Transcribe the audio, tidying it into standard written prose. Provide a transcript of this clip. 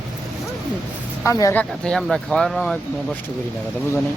আমি আর কাকা থেকে আমরা খাওয়ার সময় কোনো কষ্ট করি না, কথা বুঝো নেই।